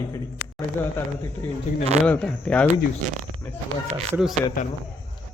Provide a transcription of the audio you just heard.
ઘડી. આપણે જો અત્યારે સુધી ટીવી સિગ્નલ મેળવતા તે આવી ગયું છે અને સમાચાર શરૂ છે અત્યારમાં.